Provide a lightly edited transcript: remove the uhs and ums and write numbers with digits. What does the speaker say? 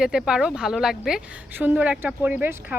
যেতে পারো, ভালো লাগবে, সুন্দর একটা পরিবেশ।